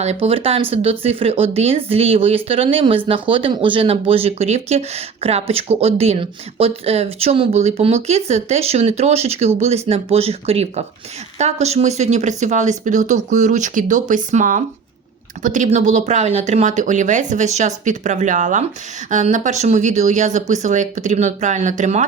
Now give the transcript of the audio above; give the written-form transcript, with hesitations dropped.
Повертаємося до цифри 1. З лівої сторони ми знаходимо уже на Божій корівці крапочку 1. От в чому були помилки, це те, що вони трошечки губились на Божих корівках. Також ми сьогодні працювали з підготовкою ручки до письма. Потрібно було правильно тримати олівець, весь час підправляла. На першому відео я записувала, як потрібно правильно тримати.